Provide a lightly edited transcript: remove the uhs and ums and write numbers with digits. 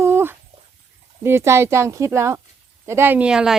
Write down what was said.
ดีใจจังคิดแล้ว จะได้มีอะไร